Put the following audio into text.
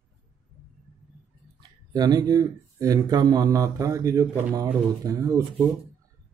यानी कि इनका मानना था कि जो परमाणु होते हैं उसको